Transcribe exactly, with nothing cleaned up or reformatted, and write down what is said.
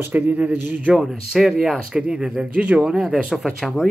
Schedine del Gigione, Serie A schedine del Gigione. Adesso facciamo.